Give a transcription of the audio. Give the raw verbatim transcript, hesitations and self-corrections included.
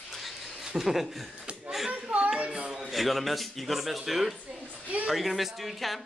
You gonna miss? You gonna miss dude? Are you gonna miss dude, Cam?